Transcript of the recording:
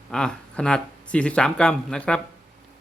ขนาด 43 กรัมนะครับ